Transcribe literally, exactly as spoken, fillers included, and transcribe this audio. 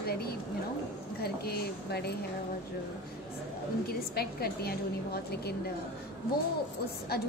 Very you know घर के बड़े हैं और उनकी रिस्पेक्ट करती हैं अजूनी बहुत, लेकिन वो उस अजूनी।